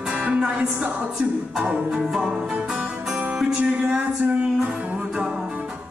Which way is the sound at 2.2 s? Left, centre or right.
Right.